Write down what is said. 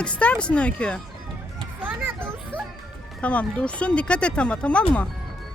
İster misin Öykü? Sonra dursun. Tamam dursun, dikkat et ama, tamam mı?